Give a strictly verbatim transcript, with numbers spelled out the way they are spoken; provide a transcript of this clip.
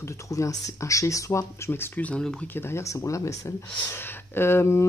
De trouver un, un chez-soi. Je m'excuse, hein, le bruit qui est derrière, c'est mon lave-vaisselle. Euh,